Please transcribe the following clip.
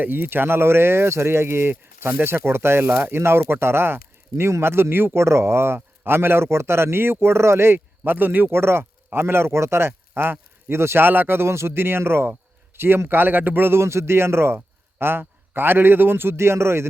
ಈ ಚಾನಲ್ ಅವರೇ ಸರಿಯಾಗಿ ಸಂದೇಶ ಕೊಡ್ತಾ ಇಲ್ಲ, ಇನ್ನು ಅವ್ರು ಕೊಟ್ಟಾರಾ? ನೀವು ಮೊದಲು ನೀವು ಕೊಡ್ರೋ, ಆಮೇಲೆ ಅವ್ರು ಕೊಡ್ತಾರ. ನೀವು ಕೊಡ್ರೋ ಲೇ, ಮೊದಲು ನೀವು ಕೊಡ್ರೋ, ಆಮೇಲೆ ಅವ್ರು ಕೊಡ್ತಾರೆ. ಇದು ಶಾಲ್ ಹಾಕೋದು ಒಂದು ಸುದ್ದಿನೇ ಅನ್ರೋ, CM ಕಾಲಿಗೆ ಅಡ್ಡ ಬೀಳೋದು ಒಂದು ಸುದ್ದಿ ಅನ್ರೋ, ಕಾರ್ ಇಳಿಯೋದು ಒಂದು ಸುದ್ದಿ ಅನ್ರೋ. ಇದು.